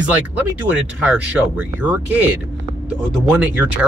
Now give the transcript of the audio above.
He's like, let me do an entire show where your kid, the one that you're